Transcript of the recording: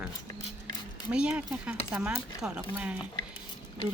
ไม่ยากนะคะ สามารถถอดออกมา ดู